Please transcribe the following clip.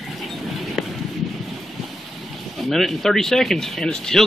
A minute and 30 seconds, and it's still